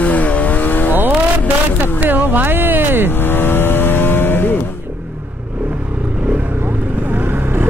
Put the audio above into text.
और देख सकते हो भाई।